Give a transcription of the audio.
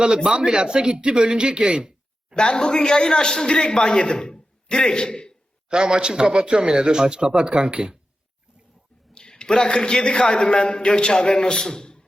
Ban bile atsa gitti, bölünecek yayın. Ben bugün yayın açtım, direkt ban yedim. Direkt. Tamam, açıp kapatıyorum yine, dur. Aç kapat kanki. Bırak, 47 kaydım ben Gökçe, haberin olsun.